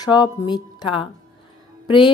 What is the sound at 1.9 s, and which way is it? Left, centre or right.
Music, centre.